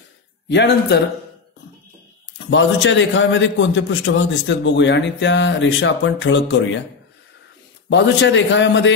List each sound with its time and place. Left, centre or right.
0.5 s a man's voice: left
2.3 s a man's voice: left
7.9 s a man's voice: left